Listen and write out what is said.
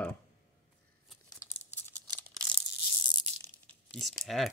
These packs.